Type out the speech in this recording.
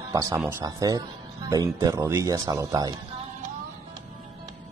Pasamos a hacer 20 rodillas a lo Thai.